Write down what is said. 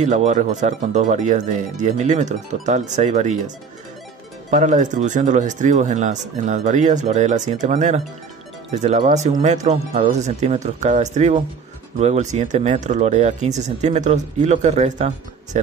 Y la voy a reforzar con dos varillas de 10 milímetros, total 6 varillas. Para la distribución de los estribos en las varillas lo haré de la siguiente manera. Desde la base 1 metro a 12 centímetros cada estribo, luego el siguiente metro lo haré a 15 centímetros y lo que resta será